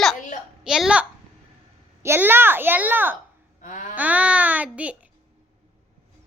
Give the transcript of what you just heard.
Yellow yellow yellow. అది.